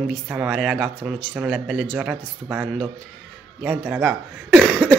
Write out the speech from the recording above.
Vista mare, ragazzi, quando ci sono le belle giornate è stupendo. Niente, raga.